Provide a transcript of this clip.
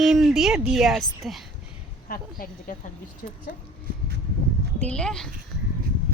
দিয়ে দিয়ে আসতে। থাক, এক জায়গায় থাক, বৃষ্টি হচ্ছে। দিলে।